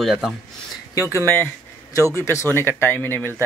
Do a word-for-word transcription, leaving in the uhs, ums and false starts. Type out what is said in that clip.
जाता हूँ, क्योंकि मैं चौकी पे सोने का टाइम ही नहीं मिलता।